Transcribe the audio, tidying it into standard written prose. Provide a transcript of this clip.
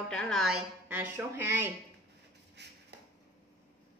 Trả lời số 2.